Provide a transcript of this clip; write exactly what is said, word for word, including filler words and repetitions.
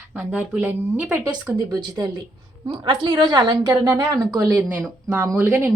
మందార పూలన్నీ పెట్టేసుకుంది బుజ్జి తల్లి. అసలు ఈరోజు అలంకరణనే అనుకోలేదు నేను. మామూలుగా నేను.